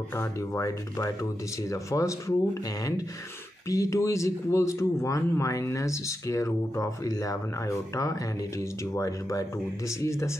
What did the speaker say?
Divided by 2. This is the first root, and P2 is equals to 1 minus square root of 11 iota, and it is divided by 2. This is the